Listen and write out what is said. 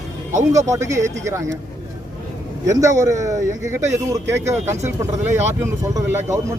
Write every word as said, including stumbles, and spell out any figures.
அவங்க பாட்டுக்கு ஏற்றிக்கிறாங்க. எந்த ஒரு எங்ககிட்ட எதுவும் ஒரு கேட்க கன்சல்ட் பண்ணுறதில்ல, யார்ட்டையும் ஒன்றும் சொல்கிறதில்ல. கவர்மெண்ட்.